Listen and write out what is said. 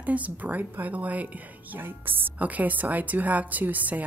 It's bright, by the way. Yikes. Okay, so I do have to say